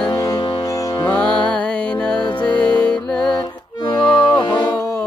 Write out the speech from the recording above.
Meine Seele.